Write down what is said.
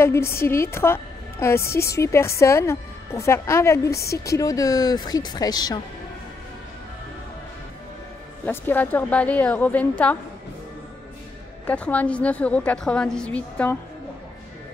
1,6 litres, 6-8 personnes pour faire 1,6 kg de frites fraîches. L'aspirateur balai Rowenta, 99,98 €.